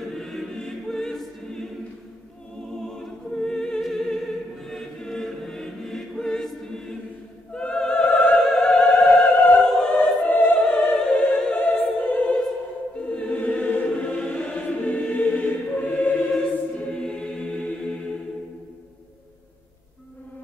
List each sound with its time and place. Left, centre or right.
0.0 s choir: centre
2.9 s choir: centre
3.8 s music: centre
4.6 s choir: centre
7.5 s opera: centre
8.4 s music: centre
9.6 s opera: centre
10.3 s opera: left
10.9 s music: centre
11.5 s choir: left
13.0 s music: centre
13.4 s choir: left
17.0 s choir: centre